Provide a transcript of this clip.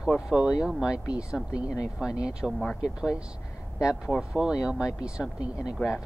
Portfolio might be something in a financial marketplace. That portfolio might be something in a graphic.